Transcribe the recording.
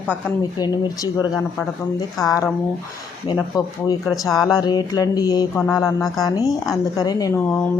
పక్కన మీకు ఎండుమిర్చి కూడా కనపడుతుంది, కారము, మినపప్పు. ఇక్కడ చాలా రేట్లండి ఏ కొనాలన్నా కానీ. అందుకని నేను.